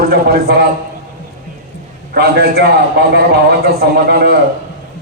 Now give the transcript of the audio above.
परिसरात कांद्याच्या बाजारभावाच्या संबंधानं.